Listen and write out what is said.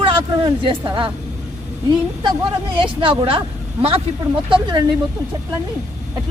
కూడా ఆక్రమణ చేస్తారా? ఇంత ఘోరంగా చేసినా కూడా మాకు ఇప్పుడు మొత్తం చూడండి, మొత్తం చెట్లన్నీ ఎట్లా.